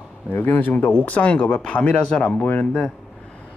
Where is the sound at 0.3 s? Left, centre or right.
Left.